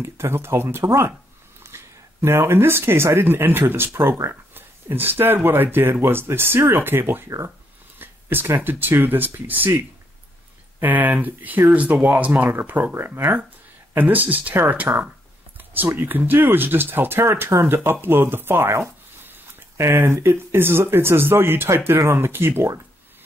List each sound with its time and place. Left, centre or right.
0.0 s speech: right
1.6 s a sound: right
2.2 s speech: right
7.2 s speech: right
8.0 s speech: right
18.7 s a sound: right
19.8 s speech: right